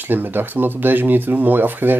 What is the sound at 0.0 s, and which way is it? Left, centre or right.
Speech, right.